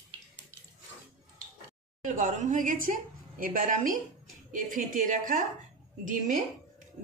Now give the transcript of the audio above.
গরম হয়ে গেছে। এবার আমি এ ফেটিয়ে রাখা ডিমে।